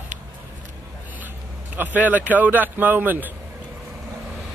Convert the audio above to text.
I feel a Kodak moment.